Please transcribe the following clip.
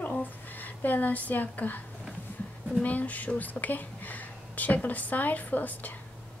Of Balenciaga, the main shoes. Okay, check the side first.